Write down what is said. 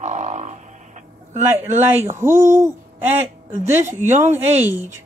Like who at this young age